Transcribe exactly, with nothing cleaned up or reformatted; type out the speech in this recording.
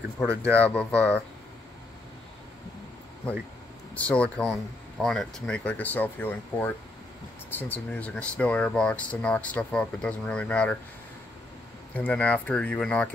Can put a dab of uh, like silicone on it to make like a self-healing port. Since I'm using a still air box to knock stuff up, it doesn't really matter. And then after you inoculate